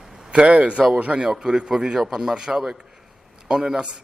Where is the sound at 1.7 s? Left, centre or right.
Centre.